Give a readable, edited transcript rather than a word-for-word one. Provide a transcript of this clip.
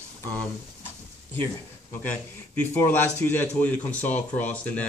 Here, okay. Before last Tuesday, I told you to come saw across the net.